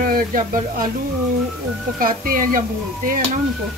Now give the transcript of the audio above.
जब आलू पकाते हैं या भूनते हैं ना उनको।